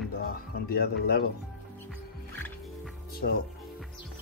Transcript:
On the other level. So.